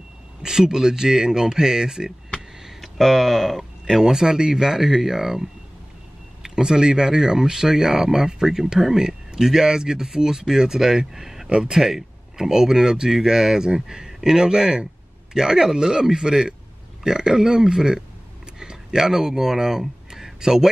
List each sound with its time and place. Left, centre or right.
0.4 s speech: centre
2.6 s speech: centre
4.0 s speech: centre
6.4 s speech: centre